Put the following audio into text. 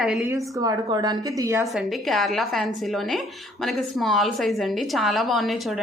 Daily యూస్కి వాడుకోవడానికి దియాస్ అండి. కేరళ ఫ్యాన్సీలోనే మనకి స్మాల్ సైజ్ అండి. చాలా బాగున్నాయి చూడండి.